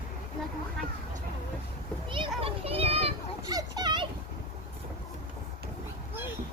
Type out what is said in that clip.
You come here. Okay.